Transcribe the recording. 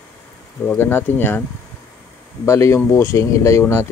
Luwagan natin yan. Bali yung bushing, ilayo natin.